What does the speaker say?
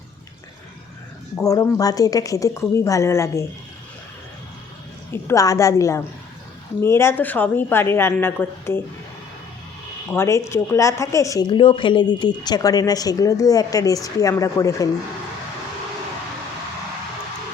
গরম ভাতে এটা খেতে খুবই ভালো লাগে। একটু আদা দিলাম। মেয়েরা তো সবই পারে রান্না করতে। ঘরের চোকলা থাকে, সেগুলোও ফেলে দিতে ইচ্ছা করে না, সেগুলো দিয়েও একটা রেসিপি আমরা করে ফেলি।